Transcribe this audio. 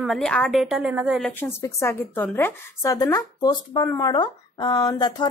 ಅಲ್ಲಿ ಆ ಡೇಟಲ್ಲಿ ಏನಾದರೂ ಎಲೆಕ್ಷನ್ಸ್ ಫಿಕ್ಸ್ ಆಗಿತ್ತು ಅಂದ್ರೆ, ಸೊ ಅದನ್ನ ಪೋಸ್ಟ್ ಪೋನ್ ಮಾಡೋ ಒಂದು ಅಥಾರಿಟಿ.